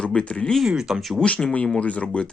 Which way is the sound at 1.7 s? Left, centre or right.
Left.